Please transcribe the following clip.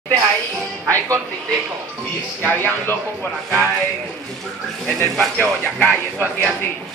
Ahí con Titico, que había un loco por acá en el parque Boyacá y eso así así.